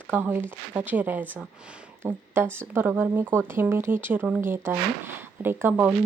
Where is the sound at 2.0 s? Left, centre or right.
Right.